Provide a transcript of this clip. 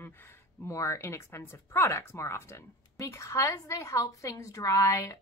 More inexpensive products more often. Because they help things dry.